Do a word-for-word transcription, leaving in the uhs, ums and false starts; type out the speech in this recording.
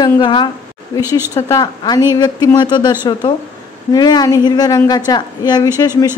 रंग हा विशिष्टता आणि व्यक्तिमत्व दर्शवतो. निळ्या आणि हिरव्या रंगाच्या या विशेष मिश्रणाने.